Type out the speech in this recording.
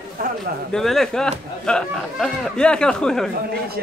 دابا لك ها ياك أخويا.